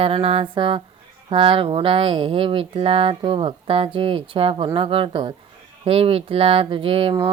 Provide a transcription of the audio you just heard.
चरणास फार गोड आहे. हे विठ्ठला, तू भक्ताची इच्छा पूर्ण करतोस. हे विठ्ठला, तुझे.